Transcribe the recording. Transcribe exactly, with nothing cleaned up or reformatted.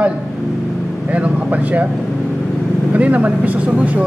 Ayan, makapal siya. Kanina manipis sa solution.